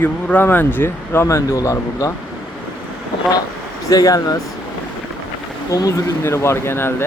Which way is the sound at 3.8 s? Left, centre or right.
Left.